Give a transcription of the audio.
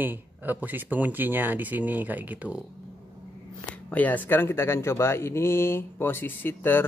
Posisi penguncinya di sini kayak gitu. Oh ya, sekarang kita akan coba ini posisi.